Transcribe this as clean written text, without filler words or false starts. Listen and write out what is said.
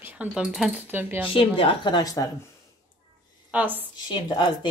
Bir yandan ben tutuyorum, bir yandan Şimdi annem. arkadaşlarım. Az. Şimdi az değil.